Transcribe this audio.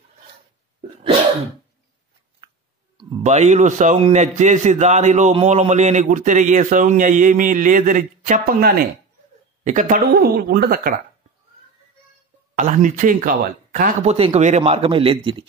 బయలు సంజ్ఞ చేసి దానిలో మూలము లేని గుర్తెరిగే సంజ్ఞ ఏమీ లేదని చెప్పంగానే ఇక తడువు ఉండదు అక్కడ. అలా నిశ్చయం కావాలి. కాకపోతే ఇంకా వేరే మార్గమే లేదు దీనికి.